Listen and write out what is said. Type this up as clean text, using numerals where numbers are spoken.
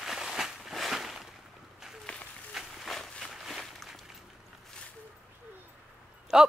Oh,